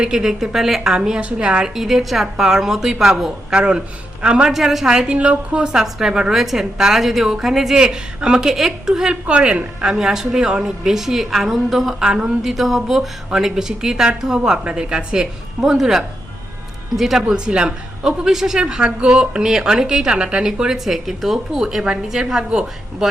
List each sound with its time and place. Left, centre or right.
0.0 s a woman's voice: centre
4.4 s a woman's voice: centre
5.1 s a woman's voice: right
5.6 s a woman's voice: centre
9.2 s a woman's voice: right; by 11.9 s centre
11.9 s a woman's voice: centre
17.3 s a woman's voice: centre